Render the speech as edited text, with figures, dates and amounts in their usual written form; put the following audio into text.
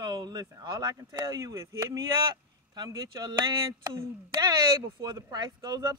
So listen, all I can tell you is hit me up. Come get your land today before the price goes up.